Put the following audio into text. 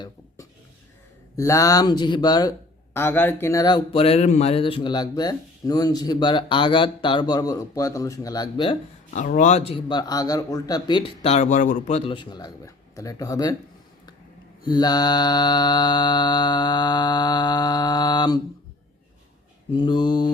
এরকম। লাম জিহ্বার আগার কিনারা উপরের মাড়ির সঙ্গে লাগবে, নুন জিহ্বার আগা তার বরাবর উপরের তালুর সঙ্গে লাগবে, আর র জিহ্বার আগার উল্টা পিঠ তার বরাবর উপরের তালুর সঙ্গে লাগবে। তাহলে এটা হবে লাম। নুন।